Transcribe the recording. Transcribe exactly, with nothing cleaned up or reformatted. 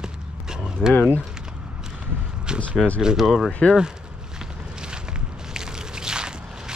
And then this guy's gonna go over here.